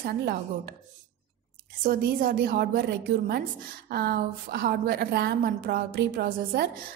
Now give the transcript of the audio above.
And logout. So these are the hardware requirements of hardware, RAM and preprocessor.